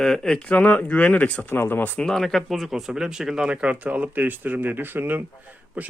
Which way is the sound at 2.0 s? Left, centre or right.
Centre.